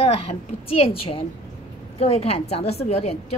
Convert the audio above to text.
很不健全。各位看，长得是不是有点就？